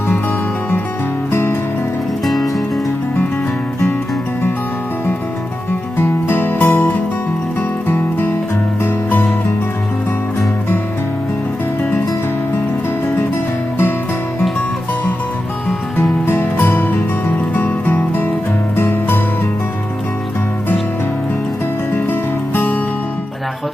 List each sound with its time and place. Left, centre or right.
1.3 s music: left
2.2 s music: centre
6.0 s music: left
16.2 s music: left
18.8 s music: left
21.9 s music: left